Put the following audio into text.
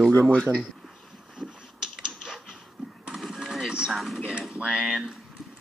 Game មួយសិន។ ហើយសាំហ្គេមមែន។